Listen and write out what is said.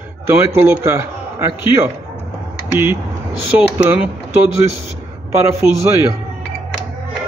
Então é colocar aqui, ó, e ir soltando todos esses parafusos aí, ó.